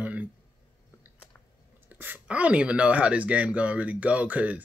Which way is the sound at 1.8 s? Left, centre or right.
Right.